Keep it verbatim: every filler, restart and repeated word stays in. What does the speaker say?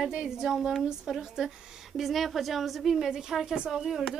Yerdeydi, camlarımız kırıktı. Biz ne yapacağımızı bilmedik. Herkes ağlıyordu.